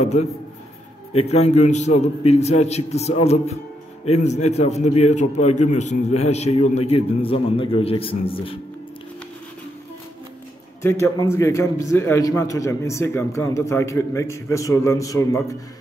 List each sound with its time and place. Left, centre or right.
0.0 s a man's voice: left
10.8 s a man's voice: centre